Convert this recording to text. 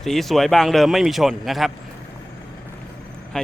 สีสวยบางเดิมไม่มีชนนะครับ